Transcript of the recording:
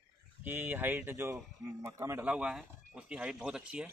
की हाइट जो मक्का में डला हुआ है उसकी हाइट बहुत अच्छी है।